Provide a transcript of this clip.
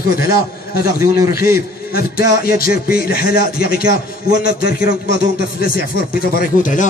وتعالى. Ad aɣ diwn ur ixib. Abda yajj Ṛebbi lḥala d yaɣika, wanna dar kra n tmaḍunt, ad fell-as iɛfu Ṛebbi tabaraka wa taɛala.